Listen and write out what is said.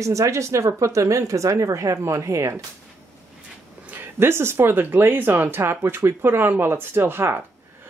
I just never put them in because I never have them on hand. This is for the glaze on top, which we put on while it's still hot.